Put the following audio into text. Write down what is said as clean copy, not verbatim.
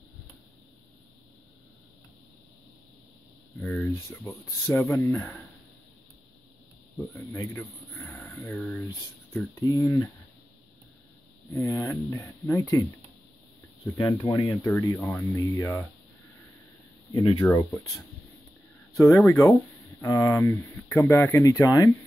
There's about 7, negative, there's 13, and 19. So 10, 20, and 30 on the integer outputs. So there we go. Come back anytime.